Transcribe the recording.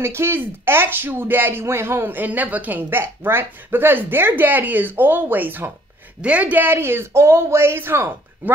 The kids' actual daddy went home and never came back, right? Because their daddy is always home. Their daddy is always home.